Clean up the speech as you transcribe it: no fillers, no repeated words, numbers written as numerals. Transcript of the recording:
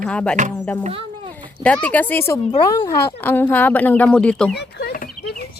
Haba na yung damo. Dati kasi sobrang ang haba ng damo dito. Did you